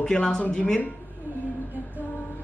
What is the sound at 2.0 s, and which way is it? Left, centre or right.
Music, left.